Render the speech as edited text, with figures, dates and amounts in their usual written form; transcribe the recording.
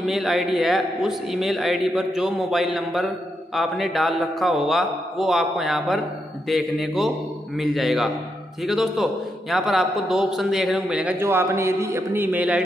Email ID है उस email ID पर जो मोबाइल नंबर आपने डाल रखा होगा वो आपको यहाँ पर देखने को मिल जाएगा। ठीक है दोस्तों, यहाँ पर आपको दो ऑप्शन देखने को मिलेंगे। जो आपने यदि अपनी ईमेल आईडी।